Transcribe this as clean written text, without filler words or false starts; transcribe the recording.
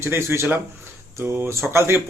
নিচেতেই শুয়েছিলাম। তো সকাল থেকে।